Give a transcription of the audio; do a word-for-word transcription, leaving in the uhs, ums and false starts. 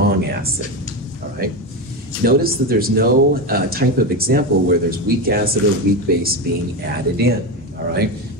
Acid, all right? Notice that there's no uh, type of example where there's weak acid or weak base being added in, all right?